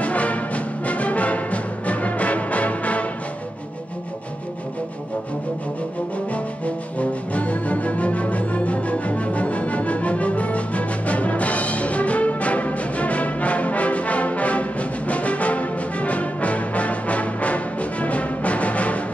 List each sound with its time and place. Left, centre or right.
0.0 s music: left
6.1 s music: left